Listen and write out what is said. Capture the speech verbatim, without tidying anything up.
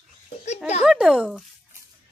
Good.